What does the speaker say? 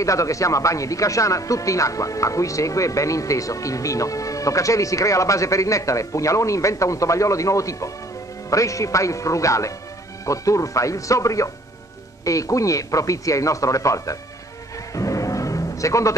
Dato che siamo a Bagni di Casciana, tutti in acqua, a cui segue, ben inteso, il vino. Toccaceli si crea la base per il nettare, Pugnaloni inventa un tovagliolo di nuovo tipo. Bresci fa il frugale, Cottur fa il sobrio e Cugnet propizia il nostro reporter. Secondo